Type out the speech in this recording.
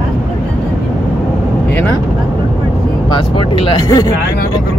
ಏನ ಪಾಸ್ಪೋರ್ಟ್ ಇಲ್ಲ.